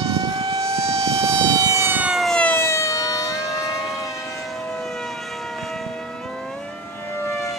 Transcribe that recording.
(no speech)